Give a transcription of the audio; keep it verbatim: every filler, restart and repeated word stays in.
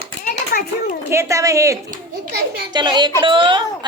ખેત આવે, હેત. ચલો, એકડો.